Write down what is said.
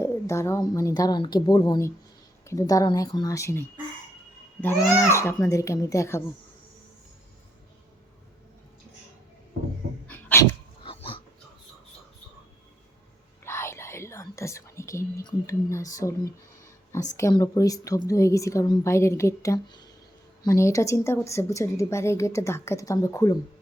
দাঁড়াও, মানে দারোয়ানকে বলবো নি, কিন্তু দারোয়ান এখনও আসে নাই। দারোয়ান আসলে আপনাদেরকে আমি দেখাবো। আজকে আমরা পুরো স্তব্ধ হয়ে গেছি, কারণ বাইরের গেটটা মানে এটা চিন্তা করতেছে, বুঝছো, যদি বাইরের গেটটা ধাক্কাতে তো আমরা খুলুম।